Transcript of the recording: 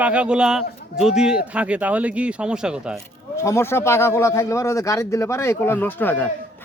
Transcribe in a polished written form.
পাকা গোলা যদি থাকে তাহলে কি সমস্যা কোথায়? সমস্যা পাকা কলা থাকলে পারে ওদের গাড়ি দিলে পারে এই কলা নষ্ট হয়ে যায়।